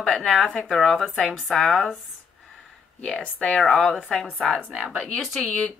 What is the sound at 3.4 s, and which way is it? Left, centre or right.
Speech, centre.